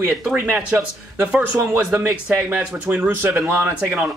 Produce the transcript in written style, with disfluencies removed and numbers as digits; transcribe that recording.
We had three matchups. The first one was the mixed tag match between Rusev and Lana taking on